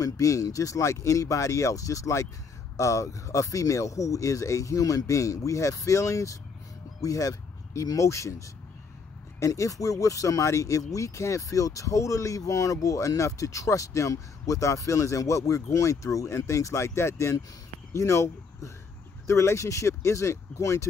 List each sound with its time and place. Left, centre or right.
0.0 s speech: left
7.0 s speech: left